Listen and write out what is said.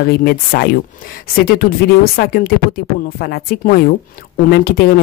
Remèd sa yo. Se te tout videyo sa ke m te pote pou nou fanatik mwen yo. Ou menm ki te renmen.